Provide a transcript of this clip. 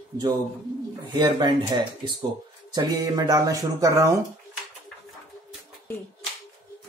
जो hair band है इसको। चलिए ये मैं डालना शुरू कर रहा हूं।